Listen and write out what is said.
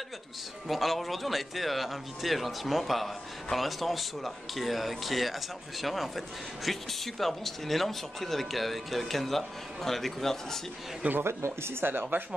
Salut à tous. Bon, alors aujourd'hui on a été invité gentiment par le restaurant Sola qui est assez impressionnant et en fait juste super bon. C'était une énorme surprise avec Kenza qu'on a découvert ici. Donc en fait, bon, ici ça a l'air vachement